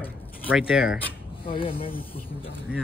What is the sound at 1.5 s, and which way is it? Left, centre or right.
Speech, left.